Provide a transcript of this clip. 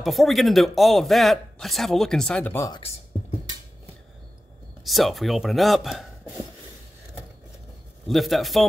Before we get into all of that, let's have a look inside the box. So if we open it up, lift that foam